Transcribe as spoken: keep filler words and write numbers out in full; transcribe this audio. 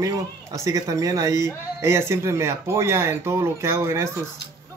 Así que también ahí ella siempre me apoya en todo lo que hago en estos.